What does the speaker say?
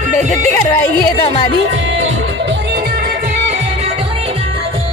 बेइज्जती करवाएगी ये तो हमारी।